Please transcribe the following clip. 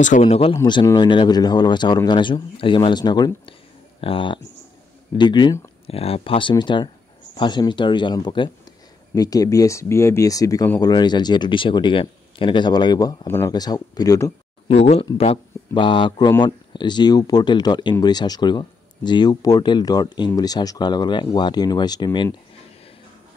নমস্কাৰ বন্ধুসকল, মোৰ চেনেলৰ অন্য এটা ভিডিঅ'লৈ সকলোকে স্বাগতম জনাইছোঁ। আজি আমি আলোচনা কৰিম ডিগ্ৰীৰ first semester result সম্পৰ্কে। BA, BSc, BCom সকলোৰে ৰিজাল্ট যিহেতু দিছে, গতিকে কেনেকৈ চাব লাগিব আপোনালোকে চাওক ভিডিঅ'টো। গুগল ব্ৰাউজাৰ বা ক্ৰমত guportal.in বুলি চাৰ্চ কৰিব। guportal.in বুলি চাৰ্চ কৰাৰ লগে লগে গুৱাহাটী ইউনিভাৰ্চিটিৰ মেইন।